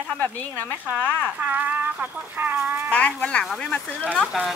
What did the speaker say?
ทำแบบนี้อีกนะแม่ค้า ค่ะ ขอโทษค่ะ ไปวันหลังเราไม่มาซื้อแล้วเนาะ